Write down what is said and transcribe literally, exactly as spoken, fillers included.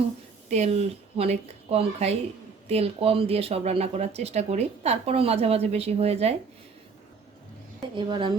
তেল অনেক কম খাই, তেল কম দিয়ে সব রান্না করার চেষ্টা করি, তারপরও মাঝে মাঝে বেশি হয়ে যায়। এবার আমি।